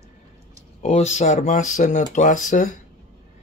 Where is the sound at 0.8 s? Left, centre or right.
Left.